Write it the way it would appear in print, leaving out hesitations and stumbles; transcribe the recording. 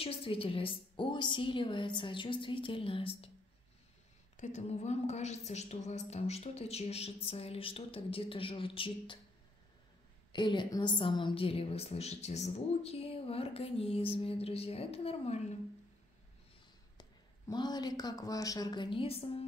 Чувствительность усиливается, чувствительность. Поэтому вам кажется, что у вас там что-то чешется или что-то где-то журчит. Или на самом деле вы слышите звуки в организме, друзья. Это нормально. Мало ли как ваш организм.